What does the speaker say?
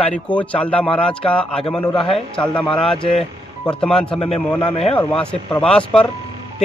तारीख को चालदा महाराज का आगमन हो रहा है। चालदा महाराज वर्तमान समय में मोहना में है और वहाँ से प्रवास पर